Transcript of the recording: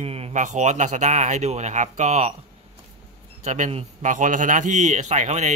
บาร์โค้ด Lazada ให้ดูนะครับ ก็ จะเป็นบาร์โค้ด Lazada ที่ใส่เข้าไปใน